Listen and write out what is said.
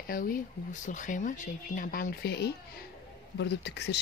قوي. وبصوا الخامة، شايفين أنا بعمل فيها إيه؟ برضو بتكسرش.